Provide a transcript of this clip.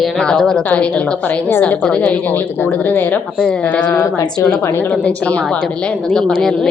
മാധവ് അതൊക്കെ വിട്ടല്ലോ, കാര്യങ്ങളൊക്കെ പറയുന്നു. ഇനി അതിന്റെ സർജറി കഴിഞ്ഞെങ്കിലും കൂടുതൽ നേരം അപ്പോൾ രചനയോട് കട്ടിയുള്ള പണികളൊന്നും ചെയ്യാൻ പാടില്ല എന്നൊക്കെ പറയുന്നു.